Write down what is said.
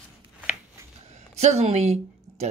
Suddenly, the